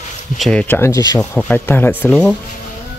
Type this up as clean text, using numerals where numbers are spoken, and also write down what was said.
Chế cho anh chị sao khó cái ta lại xí lú.